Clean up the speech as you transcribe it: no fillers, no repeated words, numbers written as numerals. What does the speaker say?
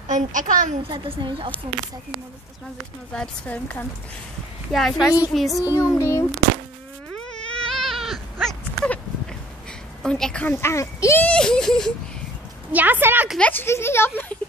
Und er kommt. Ich hatte das nämlich auf so einem Selfie-Modus, dass man sich nur selbst filmen kann. Ja, ich weiß nicht, wie es um. Und er kommt an. Ja, Senna, quetsch dich nicht auf meinen.